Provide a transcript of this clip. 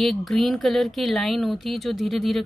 ये green colour की line होती है जो धीरे धीरे।